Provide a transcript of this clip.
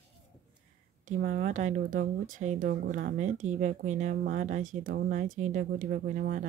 ဒီမှာကတိုင်တူ3ခုချိန်3ခုလာမယ်။ဒီဘက်ခွင်ထဲမှာတိုင်ရှိ3နိုင်ချိန်တစ်ခုဒီဘက်ခွင်ထဲမှာ။